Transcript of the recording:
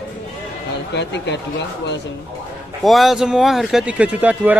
Harga 32 poel semua. Poel semua harga 3.200.000.